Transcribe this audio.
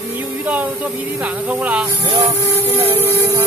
你又遇到做皮底板的客户了？没有，现在。